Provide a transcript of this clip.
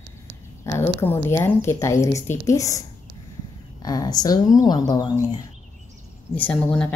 Lalu kemudian kita iris tipis semua bawangnya. Bisa menggunakan